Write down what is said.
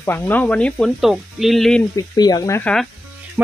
ฝังเนาะวันนี้ฝนตกลินๆเปียกๆนะคะ